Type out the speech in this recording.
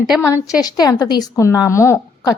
అంటే మనం చెస్ట్ ఎంత తీసుకున్నామో.